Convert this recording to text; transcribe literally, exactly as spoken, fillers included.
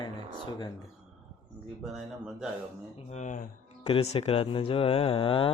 સુગંધ. ઘી બનાવીને મજા આવે અમને. હા, કૃષક રાતને જો.